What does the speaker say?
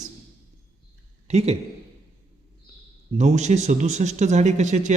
ठीक आहे. 967 झाडे कशाची?